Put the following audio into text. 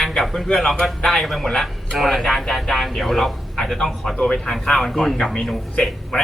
กับเพื่อนๆเราก็ได้กันไปหมดแล้วคนละจานจานจานเดี๋ยวเราอาจจะต้องขอตัวไปทานข้าวกันก่อนกับเมนูพิเศษวัน